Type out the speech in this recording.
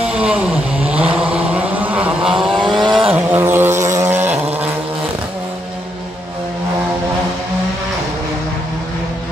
(no speech)